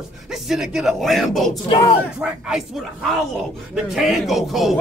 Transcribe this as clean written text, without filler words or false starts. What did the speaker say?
This shit'll get a Lambo. Go! Crack ice with a hollow. The can go cold.